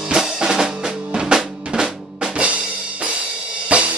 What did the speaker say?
(no speech)